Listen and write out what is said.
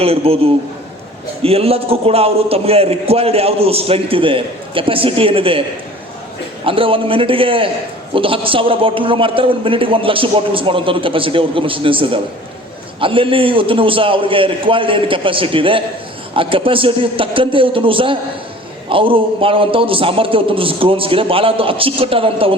ಇರ್ಬೋದು, ಈ ಎಲ್ಲದಕ್ಕೂ ಕೂಡ ಅವರು ತಮಗೆ ರಿಕ್ವೈರ್ಡ್ ಯಾವುದು ಸ್ಟ್ರೆಂಗ್ತ್ ಇದೆ, ಕೆಪಾಸಿಟಿ ಏನಿದೆ ಅಂದರೆ, ಒಂದು ಮಿನಿಟಿಗೆ ಒಂದು 10,000 ಬಾಟ್ಲನ್ನು ಮಾಡ್ತಾರೆ, ಒಂದು ಮಿನಿಟಿಗೆ 1 ಲಕ್ಷ ಬಾಟಲ್ಸ್ ಮಾಡುವಂಥ ಕೆಪಾಸಿಟಿ ಅವ್ರಿಗೆ ಮಷಿನ್ಸ್ ಇದ್ದಾವೆ. ಅಲ್ಲಲ್ಲಿ ಇವತ್ತು ದಿವಸ ಅವರಿಗೆ ರಿಕ್ವೈರ್ಡ್ ಏನು ಕೆಪಾಸಿಟಿ ಇದೆ, ಆ ಕೆಪಾಸಿಟಿ ತಕ್ಕಂತೆ ಇವತ್ತು ದಿವಸ ಅವರು ಮಾಡುವಂಥ ಒಂದು ಸಾಮರ್ಥ್ಯ ಇವತ್ತು ಕ್ರೋನ್ಸ್ಗಿದೆ. ಭಾಳ ಒಂದು ಅಚ್ಚುಕಟ್ಟಾದಂಥ.